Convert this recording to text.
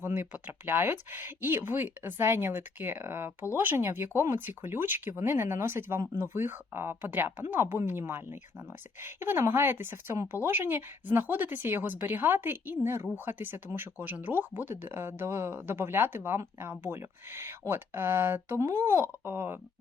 Вони потрапляють, і ви зайняли таке положення, в якому ці колючки, вони не наносять вам нових подряпин, ну або мінімально їх наносять. І ви намагаєтеся в цьому положенні знаходитися, його зберігати і не рухатися, тому що кожен рух буде додавати вам болю. От, тому.